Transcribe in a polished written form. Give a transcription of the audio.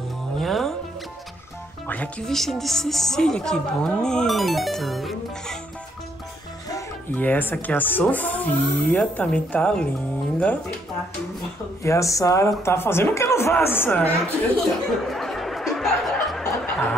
Olha que vestido de Cecília, que bonito. E essa aqui é a Sofia, também tá linda. E a Sara tá fazendo o que no vaso, Sara?